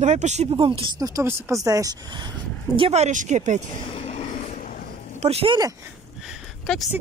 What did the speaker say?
Давай пошли бегом, ты что на автобус опоздаешь. Где варежки опять? Портфеля? Как всегда.